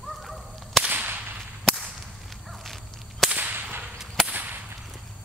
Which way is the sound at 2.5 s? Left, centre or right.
Centre.